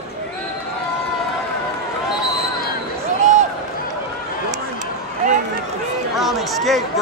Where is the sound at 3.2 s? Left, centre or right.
Right.